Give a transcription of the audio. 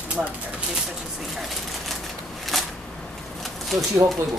Loved her. She's such a sweetheart. So she hopefully will.